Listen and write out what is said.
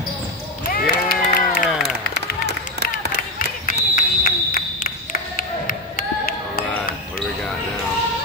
Yeah! All right, what do we got now?